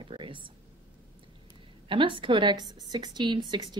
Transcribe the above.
Libraries. MS Codex 1660.